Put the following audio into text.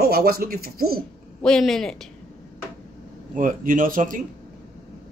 I was looking for food. Wait a minute. What? You know something?